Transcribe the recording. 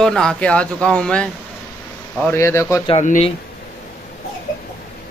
तो नहा के आ चुका हूँ मैं। और ये देखो चांदनी।